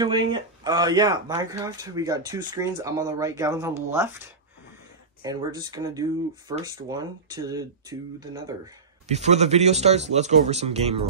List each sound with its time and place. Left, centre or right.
0.0 s speech: centre
5.2 s speech: centre